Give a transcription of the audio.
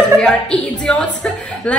We are idiots.